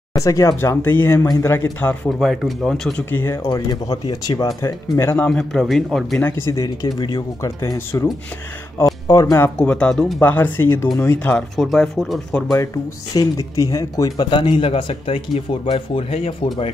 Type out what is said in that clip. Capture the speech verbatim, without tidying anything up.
जैसा कि आप जानते ही हैं, महिंद्रा की Thar four by two launch हो चुकी है और ये बहुत ही अच्छी बात है। मेरा नाम है प्रवीण और बिना किसी देरी के वीडियो को करते हैं शुरू। और, और मैं आपको बता दूं, बाहर से ये दोनों ही थार four by four और four by two same दिखती हैं। कोई पता नहीं लगा सकता है कि ये four by four है या फोर बाय।